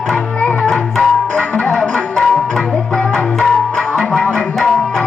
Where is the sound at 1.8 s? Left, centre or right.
Centre.